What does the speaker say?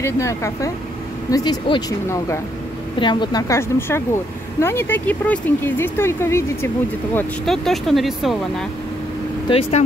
Очередное кафе, но здесь очень много, прям вот на каждом шагу. Но они такие простенькие, здесь только, видите, будет вот что то, что нарисовано. То есть там